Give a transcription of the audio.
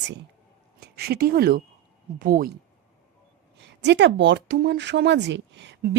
সেটি হলো বই, যেটা বর্তমান সমাজে।